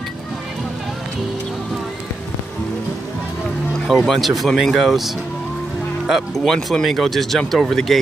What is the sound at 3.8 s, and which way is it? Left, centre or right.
Speech, centre.